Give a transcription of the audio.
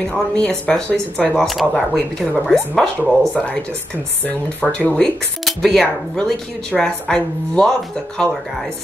On me, especially since I lost all that weight because of the rice and vegetables that I just consumed for 2 weeks. But yeah, really cute dress. I love the color, guys.